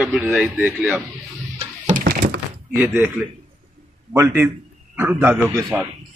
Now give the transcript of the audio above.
भी डिज़ाइन देख ले आप, ये देख ले बल्टी धागों के साथ।